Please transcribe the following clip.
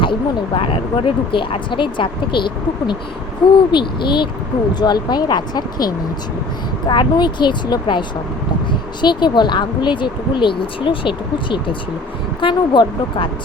ভাইমণি বাড়ার ঘরে ঢুকে আচারের জার থেকে একটুখানি, খুবই একটু জলপাইয়ের আচার খেয়ে নিয়েছিল। কানুই খেয়েছিল প্রায় সবটা। সে কেবল আঙুলে যেটুকু লেগেছিল সেটুকু চেটেছিল। কানু বড্ড কাঁদছিল।